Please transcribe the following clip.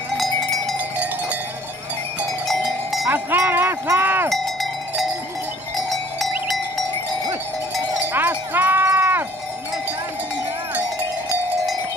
Асқар, Асқар! Асқар!